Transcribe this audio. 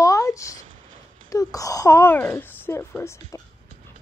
Watch the car sit for a second.